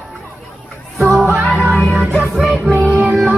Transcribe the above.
So why don't you just meet me in the